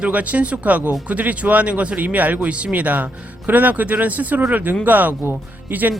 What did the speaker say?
그들과 친숙하고 그들이 좋아하는 것을 이미 알고 있습니다. 그러나 그들은 스스로를 능가하고 이젠